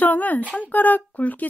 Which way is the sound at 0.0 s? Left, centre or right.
Left.